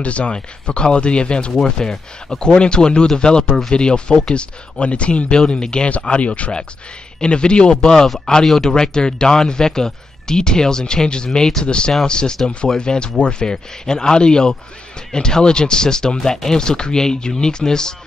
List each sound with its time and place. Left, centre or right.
0.0 s speech: left